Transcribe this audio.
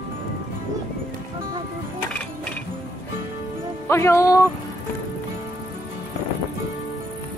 Bonjour.